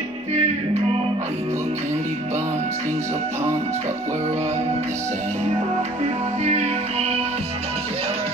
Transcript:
People can be bums, kings or punks, but we're all the same. Yeah.